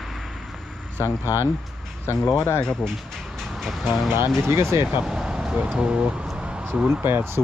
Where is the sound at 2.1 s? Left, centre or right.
Left.